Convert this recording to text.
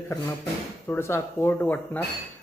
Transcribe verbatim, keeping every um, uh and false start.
करणं पण थोडंसं अकवर्ड वाटणार.